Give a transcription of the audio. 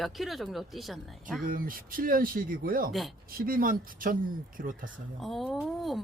몇 킬로 정도 뛰셨나요? 지금 17년식이고요. 네. 12만 9천 킬로 탔어요. 오,